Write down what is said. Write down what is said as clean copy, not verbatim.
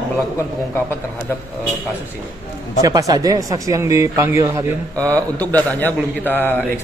Melakukan pengungkapan terhadap kasus ini. Siapa saja saksi yang dipanggil hari ini? Untuk datanya belum kita.